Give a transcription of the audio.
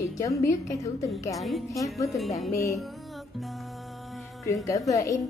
Chị chớm biết cái thứ tình cảm khác với tình bạn bè. Chuyện kể về em.